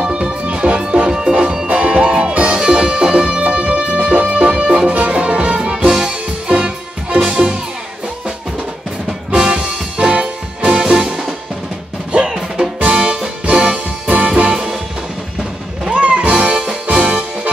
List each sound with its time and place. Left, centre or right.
0.0 s music: right
1.7 s music: right
5.8 s music: centre
9.3 s music: centre
9.9 s music: right
12.3 s music: centre
14.0 s music: right
14.4 s music: right
15.9 s music: right